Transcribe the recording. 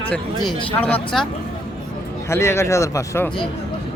জি, ষাঁড় বাচ্চা। খালি 81,500। জি।